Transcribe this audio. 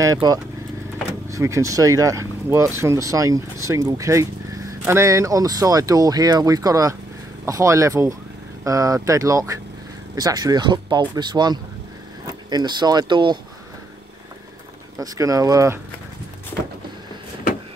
But as we can see, that works from the same single key. And then on the side door here, we've got a high level deadlock. It's actually a hook bolt, this one, in the side door. That's going to